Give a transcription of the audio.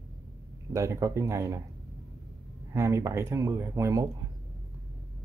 Đây nó có cái ngày này, 27 tháng 10 2021.